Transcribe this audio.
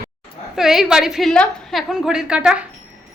তো এই বাড়ি ফিরলাম, এখন ঘড়ির কাঁটা।